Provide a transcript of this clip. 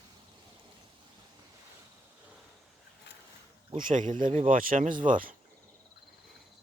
Bu şekilde bir bahçemiz var.